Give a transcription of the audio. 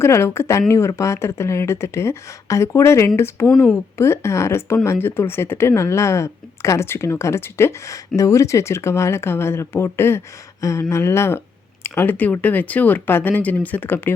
அளவுக்கு தண்ணி ஒரு பாத்திரத்தில் எடுத்துட்டு அது கூட 2 ஸ்பூனு உப்பு, அரை ஸ்பூன் மஞ்சத்தூள் சேர்த்துட்டு நல்லா கரைச்சிக்கணும். கரைச்சிட்டு இந்த உரித்து வச்சுருக்க வாழைக்காவை அதில் போட்டு நல்லா அழுத்தி விட்டு வச்சு ஒரு 15 நிமிஷத்துக்கு அப்படியே.